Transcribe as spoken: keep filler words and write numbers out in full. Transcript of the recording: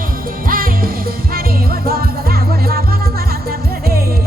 ไอ้อันนี้วันพอจะได้บ่ได้มาพอละมาลำนำเพื่อดี